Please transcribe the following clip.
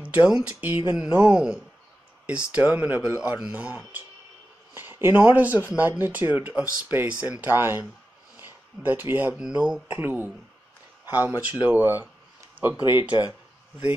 don't even know is terminable or not. In orders of magnitude of space and time that we have no clue how much lower or greater they